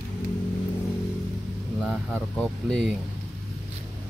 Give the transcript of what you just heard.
Lahar kopling.